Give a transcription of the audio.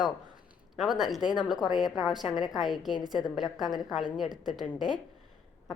അപ്പോൾ ഇത് നമ്മൾ കുറേ പ്രാവശ്യം അങ്ങനെ കഴുകി അതിന്റെ ചെതുമ്പലൊക്കെ അങ്ങനെ കളഞ്ഞെടുത്തിട്ടുണ്ട്.